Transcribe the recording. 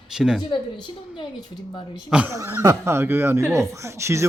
신행. 요즘 애들은 신혼여행의 줄임말을 신행이라고 하는데. 그게 아니고 시집.